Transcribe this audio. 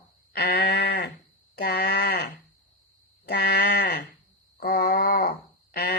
อากา กา กอ อา